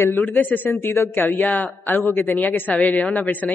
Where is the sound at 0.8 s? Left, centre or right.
Left.